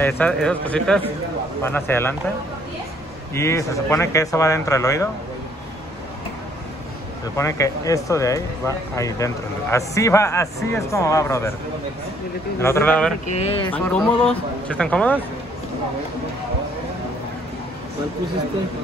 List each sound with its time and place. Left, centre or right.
0.0 s speech: centre
3.3 s speech: centre
7.3 s speech: centre
12.5 s speech: centre
13.3 s speech: left
13.7 s speech: centre